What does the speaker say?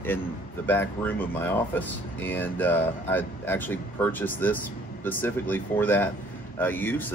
in the back room of my office, and I actually purchased this specifically for that use.